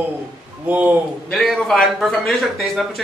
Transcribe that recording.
Wow. Dili ko fan, pero familiar siya taste na po siya.